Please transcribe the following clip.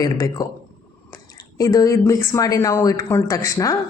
ಇರಬೇಕು. ಇದು ಮಿಕ್ಸ್ ಮಾಡಿ ನಾವು ಇಟ್ಕೊಂಡ ತಕ್ಷಣ.